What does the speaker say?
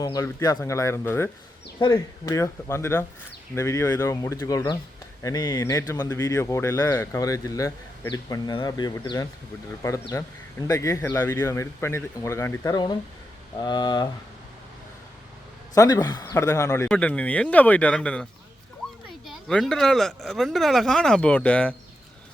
உங்கள் வித்தியாசங்களாக இருந்தது. சரி, இப்படியோ வந்துட்டோம். இந்த வீடியோ இதோட முடிச்சுக்கொள்கிறோம். இனி நேற்று வந்து வீடியோ போடையில் கவரேஜ் இல்லை, எடிட் பண்ணதை அப்படியே விட்டுட்டேன், விட்டுட்டு படுத்துட்டேன். இன்றைக்கு எல்லா வீடியோவும் எடிட் பண்ணி உங்களுக்காண்டி தரணும். சந்திப்பா அடுத்த காணொலி. நீ எங்கே போயிட்ட? ரெண்டு நாளாக காணா போட்டேன்.